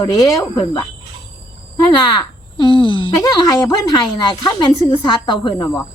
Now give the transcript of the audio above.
เดียวเพิ่นว่า นั่นล่ะ อืม ก็ยังให้เพิ่นให้น่ะคันแม่นซื่อสัตย์ต่อเพิ่นน่ะบ่